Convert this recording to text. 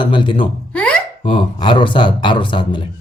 ಆದ್ಮೇಲೆ ತಿನ್ನು. ಹ್ಞೂ, 6 ವರ್ಷ, 6 ವರ್ಷ ಆದಮೇಲೆ.